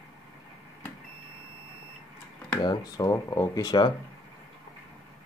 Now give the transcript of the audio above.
Yan, so okay siya.